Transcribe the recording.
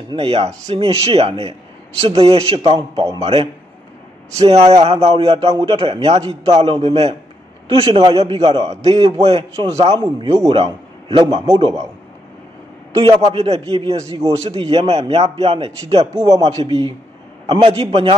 200စစ်မြင့်800နဲ့စစ်တရဲ80000ပေါင်ပါတယ်။စင်အားရဟန်သာဝတီတောင်ငူတပ်ထွက်အများကြီးတာလုံပေမဲ့သူရှင်တကာရွက်ပြီးကတော့အသေးဖွဲစွန့်စားမှုမျိုးကိုတောင်လောက်မှာမဟုတ်တော့ပါဘူး။သူရဖဖြစ်တဲ့ပြည်ပြင်စီကိုစစ်တီရဲမက်အများပြားနဲ့ချီတက်ပူးပေါင်းမှာဖြစ်ပြီးအမတ်ကြီးပညာ။